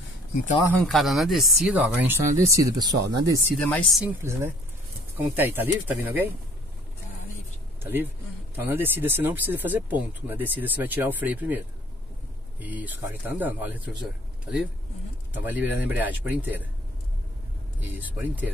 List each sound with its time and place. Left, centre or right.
0.8 s speech: centre
3.5 s speech: centre
4.2 s speech: centre
7.8 s speech: centre
15.4 s speech: centre
17.9 s speech: centre